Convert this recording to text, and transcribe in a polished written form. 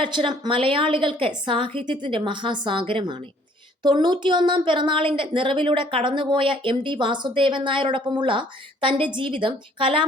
അക്ഷരം മലയാളികൾക്ക് സാഹിത്യത്തിന്റെ മഹാസാഗരമാണ്. 91-ാം പിറന്നാളിന്റെ നിറവിലൂടെ കടന്നുപോയ MT Vasudevan നായരോടൊപ്പമുള്ള തന്റെ ജീവിതം കലാ.